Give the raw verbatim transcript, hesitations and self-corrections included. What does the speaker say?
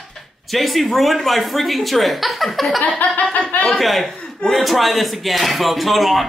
J C ruined my freaking trick. Okay, we're gonna try this again, folks. Hold on.